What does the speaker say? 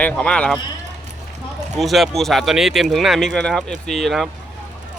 เขามาแล้วครับ ปูเสือปูสาดตอนนี้เต็มถึงหน้ามิกแล้วนะครับ FC นะครับ